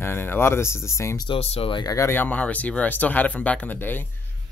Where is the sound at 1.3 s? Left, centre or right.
Left.